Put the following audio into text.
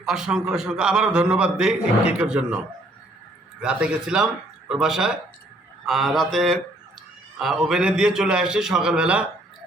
অসংখ্য অসংখ্য আবারও ধন্যবাদ দিই এই কেকের জন্য। রাতে গেছিলাম ওর বাসায়, আর রাতে ওভেনে দিয়ে চলে আসছি সকালবেলা।